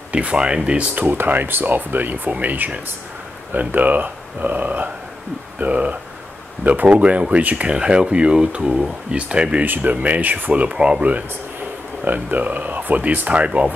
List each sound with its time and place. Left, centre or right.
0.1 s a sound: right
0.7 s speech: right
1.0 s speech: right
9.7 s speech: right
13.3 s speech: right